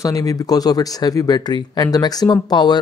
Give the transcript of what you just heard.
EV because of its heavy battery, and the maximum power